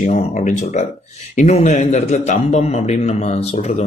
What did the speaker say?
அப்படின்னு சொல்றாரு. இன்னொன்னு, இந்த இடத்துல தம்பம் அப்படின்னு நம்ம சொல்றது.